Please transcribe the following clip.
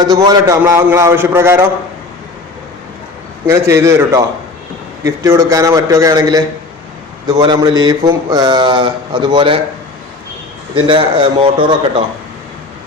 അതുപോലെ കേട്ടോ, നമ്മൾ നിങ്ങളെ ആവശ്യപ്രകാരം ഇങ്ങനെ ചെയ്തു തരും കേട്ടോ. ഗിഫ്റ്റ് കൊടുക്കാനോ മറ്റൊക്കെ ആണെങ്കിൽ ഇതുപോലെ നമ്മൾ ലീഫും അതുപോലെ ഇതിന്റെ മോട്ടോറൊക്കെ കേട്ടോ.